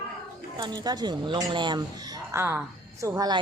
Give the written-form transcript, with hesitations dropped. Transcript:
ตอนนี้ก็ถึงโรงแรม สุภาลัย